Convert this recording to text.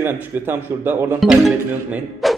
Instagram çıkıyor tam şurada. Oradan takip etmeyi unutmayın.